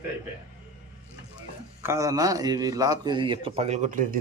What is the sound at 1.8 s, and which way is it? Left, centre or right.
Speech, centre.